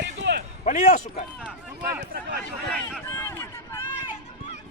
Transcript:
Палія шукай.